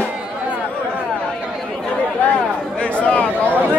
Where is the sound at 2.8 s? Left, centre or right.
Left.